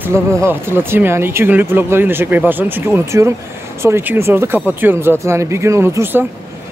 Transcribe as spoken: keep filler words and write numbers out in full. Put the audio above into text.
Hatırlatayım yani iki günlük vlogları yine çekmeye başladım çünkü unutuyorum. Sonra iki gün sonra da kapatıyorum zaten. Hani bir gün unutursam.